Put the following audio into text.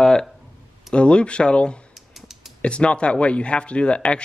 The Loopshuttle, it's not that way. You have to do that